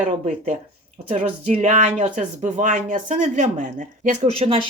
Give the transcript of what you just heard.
Робити. Оце розділяння, оце збивання, це не для мене. Я скажу, що наші